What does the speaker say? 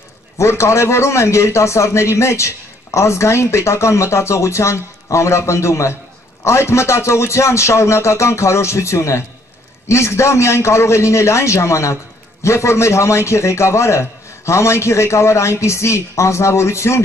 Որ կարևորում եմ երիտասարդների մեջ ազգային պետական մտածողության ամրապնդումը, այդ մտածողության շարունակական քարոզչությունը։ Իսկ դա միայն կարող է լինել այն ժամանակ, երբ որ մեր համայնքի ղեկավարը այնպիսի անձնավորություն։